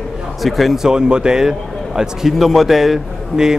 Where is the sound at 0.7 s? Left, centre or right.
Centre.